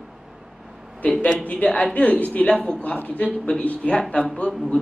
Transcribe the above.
Dan tidak ada istilah fuqaha kita berijtihad tanpa menggunakan.